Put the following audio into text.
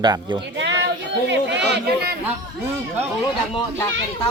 ດາບຢູ່. นับ หนึ่ง สอง จากหม้อ จากเตา